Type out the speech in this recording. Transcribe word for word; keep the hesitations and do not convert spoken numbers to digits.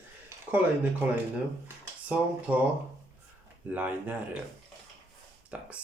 Kolejny, kolejny. Są to linery. Tak.